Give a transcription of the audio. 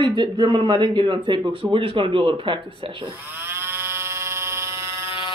Dremeled them, I didn't get it on tape, so we're just going to do a little practice session.